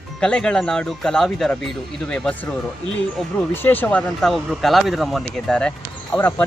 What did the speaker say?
ಕಲೆಗಳ ನಾಡು, ಕಲಾವಿದರ ಬೀಡು, ಇದುವೇ ಬಸ್ರೂರು. ಇಲ್ಲಿ ಒಬ್ಬರು ವಿಶೇಷವಾದಂಥ ಒಬ್ಬರು ಕಲಾವಿದರು ನಮ್ಮೊಂದಿಗೆ ಇದ್ದಾರೆ. ಅವರ.